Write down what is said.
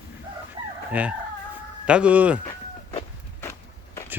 예. 닭은.